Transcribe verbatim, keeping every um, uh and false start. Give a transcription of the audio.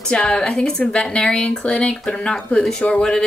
Uh, I think it's a veterinarian clinic, but I'm not completely sure what it